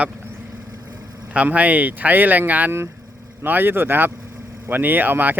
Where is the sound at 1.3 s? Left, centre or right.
Centre.